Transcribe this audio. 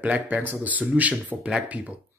Black banks are the solution for black people.